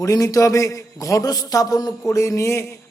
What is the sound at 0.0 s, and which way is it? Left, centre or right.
A man's voice, left.